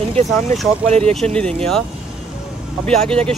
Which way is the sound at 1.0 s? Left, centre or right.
Centre.